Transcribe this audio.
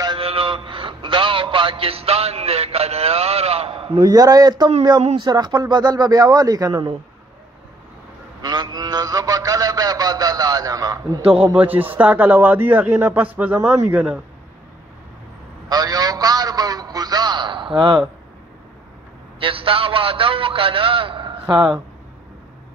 کنه نو دا پاکستان دی کنه یاره. نو یاره یې تم بیا مونږ سره خپل بدل به بیا والي کنه نو. نو زه به کله بیا بدل عالمه؟ ته خو به چې ستا کله وادي هغې نه پس په زما مي کنه. او یو کار به وکړو ځه. ها. چې ستا واده و که نه؟ ها.